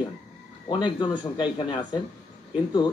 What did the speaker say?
অনেক জনসংখ্যা এখানে আছেন, কিন্তু।